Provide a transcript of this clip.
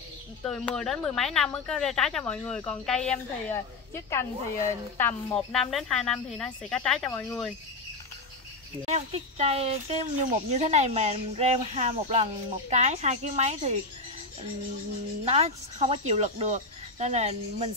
Từ 10 đến mười mấy năm mới có ra trái cho mọi người. Còn cây em thì chiếc cành thì tầm 1 năm đến 2 năm thì nó sẽ có trái cho mọi người. Cái cây cái như một như thế này mà reo một lần một trái 2 ký mấy thì nó không có chịu lực được, nên là mình.